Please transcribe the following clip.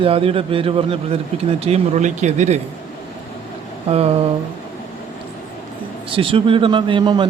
ജാതിയുടെ പേര് പറഞ്ഞ് പ്രചരിപ്പിക്കുന്ന ടി മുരളിക്കെതിരെ ശിശുപീഡന നിയമം.